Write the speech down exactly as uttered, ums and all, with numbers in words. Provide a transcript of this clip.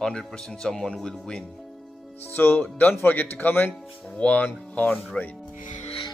hundred percent someone will win. So don't forget to comment one hundred.